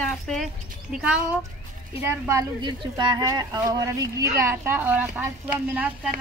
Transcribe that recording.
यहाँ पे दिखाओ, इधर बालू गिर चुका है और अभी गिर रहा था और आकाश पूरा मेहनत कर।